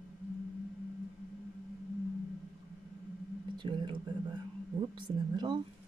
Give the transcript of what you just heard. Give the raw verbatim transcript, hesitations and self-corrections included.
Let's do a little bit of a whoops in the middle.